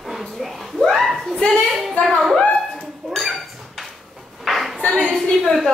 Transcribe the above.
What? Selim, sag mal what? Selim, ich liebe das.